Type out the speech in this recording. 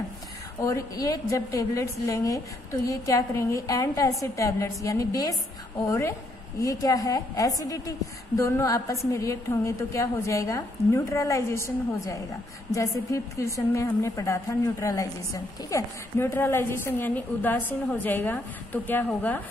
और ये जब टेबलेट्स लेंगे तो ये क्या करेंगे, एंटासिड टैबलेट्स यानी बेस और ये क्या है एसिडिटी, दोनों आपस में रिएक्ट होंगे तो क्या हो जाएगा, न्यूट्रलाइजेशन हो जाएगा। जैसे फिफ्थ क्वेश्चन में हमने पढ़ा था न्यूट्रलाइजेशन, ठीक है। न्यूट्रलाइजेशन यानी उदासीन हो जाएगा तो क्या होगा,